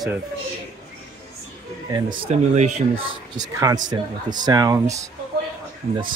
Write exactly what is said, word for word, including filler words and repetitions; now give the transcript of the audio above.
And the stimulation is just constant with the sounds and the